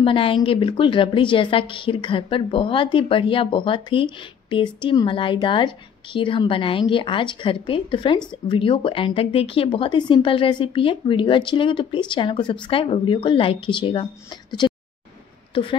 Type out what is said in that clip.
बनाएंगे बिल्कुल रबड़ी जैसा खीर घर पर, बहुत ही बढ़िया, बहुत ही टेस्टी मलाईदार खीर हम बनाएंगे आज घर पे। तो फ्रेंड्स वीडियो को एंड तक देखिए, बहुत ही सिंपल रेसिपी है। वीडियो अच्छी लगे तो प्लीज़ चैनल को सब्सक्राइब और वीडियो को लाइक कीजिएगा। तो फ्रेंड्स।